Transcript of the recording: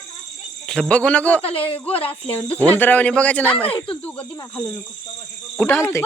तर बघू नको. स्वतःला गोर असल्यावर दुसऱ्या उंदरावानी बघायचं नाही. इथून तू दिमाग घालू नको. कुठं हलतंय?